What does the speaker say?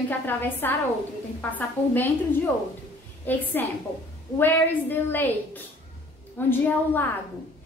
Que atravessar outro, eu tenho que passar por dentro de outro. Example, where is the lake? Onde é o lago?